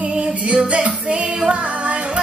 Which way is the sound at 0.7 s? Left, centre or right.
Right.